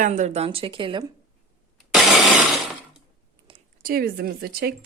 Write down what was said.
Blender'dan çekelim. Cevizimizi çektik.